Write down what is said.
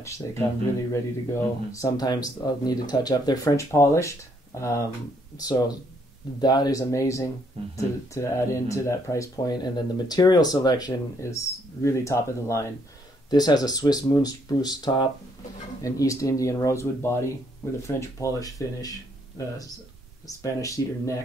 They come really ready to go. Sometimes I'll need to touch up. They're French polished, so that is amazing to add into that price point. And then the material selection is really top of the line. This has a Swiss moon spruce top and East Indian rosewood body with a French polished finish, Spanish cedar neck.